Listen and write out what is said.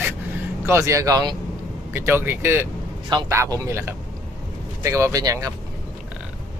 ข้อเสียของ กระจกนี่คือช่องตาผมนี่แหละครับ แต่ก็ว่าเป็นอย่างครับ